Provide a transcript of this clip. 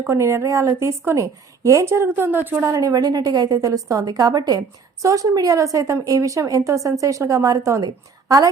కొన్ని నిర్ణయాలు తీసుకుని ఏం జరుగుతుందో చూడాలని వెళ్ళినట్టుగా అయితే తెలుస్తోంది. కాబట్టి సోషల్ మీడియాలో సైతం ఈ విషయం ఎంతో సెన్సేషనల్గా మారుతోంది. అలాగే.